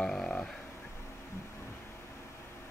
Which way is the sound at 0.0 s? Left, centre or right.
Centre.